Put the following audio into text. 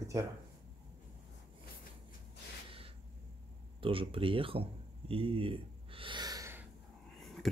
Котяра. Тоже приехал и.